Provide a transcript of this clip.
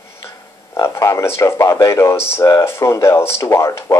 Prime Minister of Barbados, Freundel Stewart,